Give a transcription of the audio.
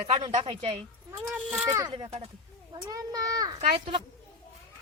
काढून टाकायचे आहे. त्याच्यातले बिया काढा तू. काय तुला?